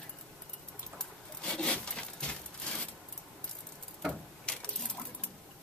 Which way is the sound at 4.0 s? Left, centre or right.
Centre.